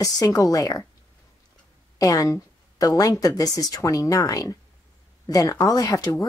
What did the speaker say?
A single layer. And the length of this is 29. Then all I have to worry